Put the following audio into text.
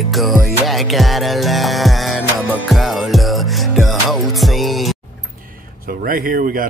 Go yak out of line, I'ma call up the whole team. So right here we got